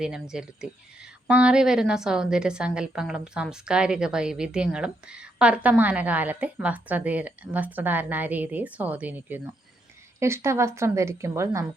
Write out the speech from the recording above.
സ്വാധീനം ചെലുത്തി. മാറിവരുന്ന സൗന്ദര്യ സങ്കല്പങ്ങളും സാംസ്കാരിക വൈവിധ്യങ്ങളും വർത്തമാനകാലത്തെ വസ്ത്രധാരണ രീതിയെ സ്വാധീനിക്കുന്നു. ഇഷ്ടവസ്ത്രം ധരിക്കുമ്പോൾ നമുക്ക്.